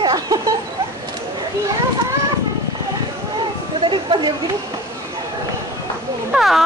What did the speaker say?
Tadi pas dia begini.